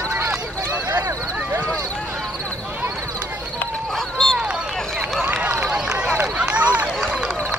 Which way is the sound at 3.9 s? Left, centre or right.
Centre.